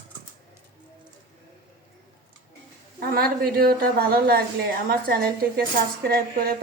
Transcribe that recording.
আমার ভিডিওটা ভালো লাগলে আমার চ্যানেলটিকে সাবস্ক্রাইব করে।